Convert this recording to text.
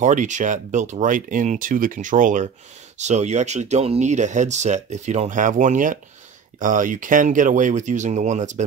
PartyChat built right into the controller, so you actually don't need a headset if you don't have one yet. You can get away with using the one that's been